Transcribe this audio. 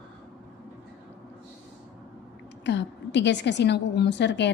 Tigas kasi ng kuko mo, sir, kaya.